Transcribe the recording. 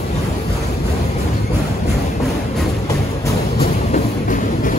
(no speech)